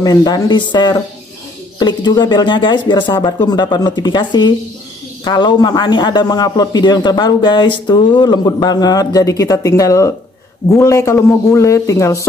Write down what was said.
Dan di share. Klik juga belnya guys, biar sahabatku mendapat notifikasi kalau Mam Ani ada mengupload video yang terbaru guys. Tuh lembut banget, jadi kita tinggal gulai kalau mau gulai, tinggal.